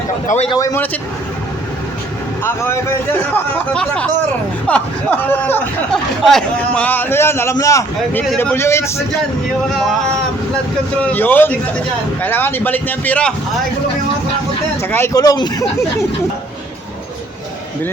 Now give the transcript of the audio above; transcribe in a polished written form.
Kaway-kaway muna, Chip. Ah, kaway ko dyan sa mga kontraktor. Ay, mga ano yan, alam na. Ay, DPWH. Dyan, yung mga flood control Yun. project natin dyan. Kailangan ibalik na yung pira. Ay, kulong yung mga kurakot na yan. Saka ikulong. Bili.